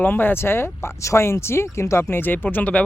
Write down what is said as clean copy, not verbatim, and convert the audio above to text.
লম্বায় আছে 6 ইঞ্চি, কিন্তু আপনি যে পর্যন্ত।